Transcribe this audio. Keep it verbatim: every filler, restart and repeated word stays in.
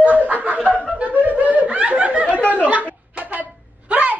Ano? Hep, hep. Hooray!